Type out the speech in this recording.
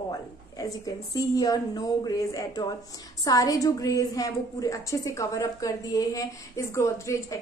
All. As you can see here, no greys at all. सारे जो graze हैं वो पूरे अच्छे से कवर अप कर दिए हैं इस गोदरेज।